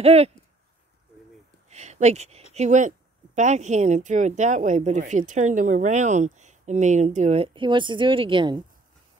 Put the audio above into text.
What do you mean? Like, he went backhand and threw it that way, but if you turned him around and made him do it, he wants to do it again.